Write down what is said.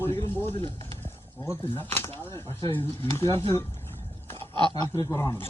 ഒരിക്കലും പോകത്തില്ല. പോകത്തില്ല. പക്ഷേ ഇത് വീട്ടുകാർക്ക് താല്പര്യക്കുറവാണല്ലോ.